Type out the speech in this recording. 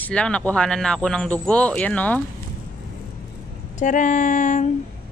Lang, nakuhanan na ako ng dugo. Yan, oh. Charan!